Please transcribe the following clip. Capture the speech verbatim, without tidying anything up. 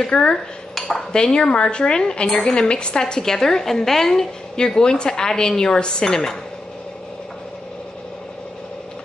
Sugar, then your margarine, and you're gonna mix that together, and then you're going to add in your cinnamon.